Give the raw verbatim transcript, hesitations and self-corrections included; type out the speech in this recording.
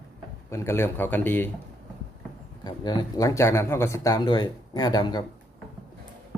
เพิ่นก็เริ่มเข้ากันดี ครับหลังจากนั้นเราก็สิตามด้วยงาดำครับ